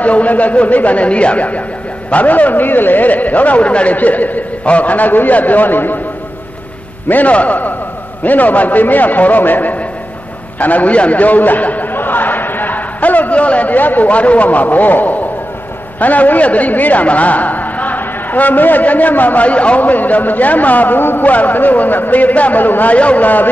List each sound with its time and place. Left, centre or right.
0.0 s speech: left
7.1 s speech: left